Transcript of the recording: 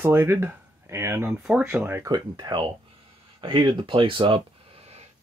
Insulated, and unfortunately I couldn't tell. I heated the place up.